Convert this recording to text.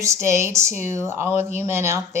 Day to all of you men out there.